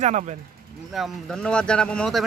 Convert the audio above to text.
জানাবেন? ধন্যবাদ জানাবো মমতা।